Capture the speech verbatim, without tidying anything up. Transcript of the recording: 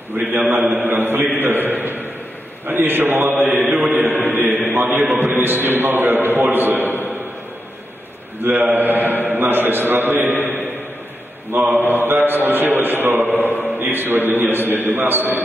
В региональных конфликтах. Они еще молодые люди и могли бы принести много пользы для нашей страны. Но так случилось, что их сегодня нет среди нас.